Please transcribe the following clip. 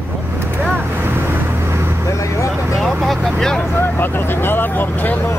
La vamos a cambiar. Patrocinada por Chelo.